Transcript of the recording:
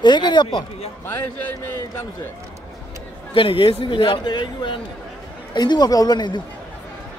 ඒකනේ අප්පා. මහේෂයි මේ ධනුෂ. කියන්නේ කේස් එක විනාඩි 2යි කිව්වා යන්නේ. ඉඳිමු අපි අවුලන්නේ ඉඳිමු.